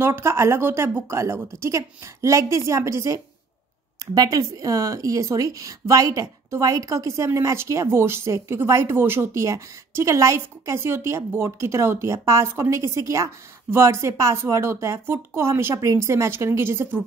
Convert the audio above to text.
Note का अलग होता है, बुक का अलग होता है, ठीक है। लाइक this यहाँ पे जैसे बैटल ये सॉरी वाइट है तो वाइट का किससे हमने मैच किया है, वॉश से, क्योंकि वाइट वॉश होती है, ठीक है। लाइफ को कैसी होती है, बोट की तरह होती है। पास को हमने किससे किया, वर्ड से, पासवर्ड होता है। फुट को हमेशा प्रिंट से मैच करेंगे, जैसे फ्रूट।